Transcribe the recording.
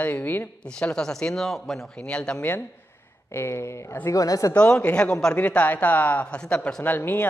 De vivir. Y si ya lo estás haciendo, bueno, genial también. Así que bueno, eso es todo. Quería compartir esta faceta personal mía.